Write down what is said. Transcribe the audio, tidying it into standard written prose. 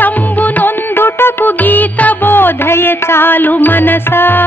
నొందుటకు గీత బోధయ చాలు మనసా.